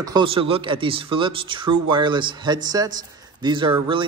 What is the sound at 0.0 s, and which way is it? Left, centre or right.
A man's voice, centre.